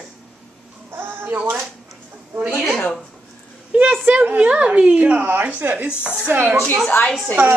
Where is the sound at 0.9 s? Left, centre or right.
Right.